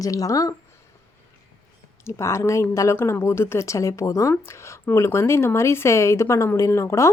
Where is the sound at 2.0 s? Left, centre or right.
Left.